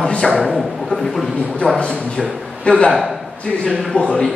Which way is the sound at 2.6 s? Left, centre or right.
Left.